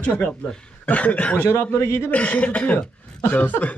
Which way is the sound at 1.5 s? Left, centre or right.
Left.